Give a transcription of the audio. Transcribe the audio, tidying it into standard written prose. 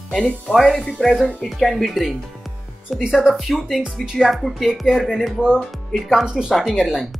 And if oil if present, it can be drained. So these are the few things which you have to take care whenever it comes to starting airline.